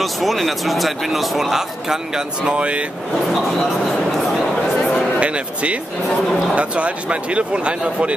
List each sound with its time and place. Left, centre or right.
0.0 s speech: centre
3.3 s speech: centre
5.2 s speech: centre